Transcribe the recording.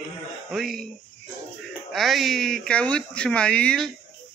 Uy. Ay, kawut, smile.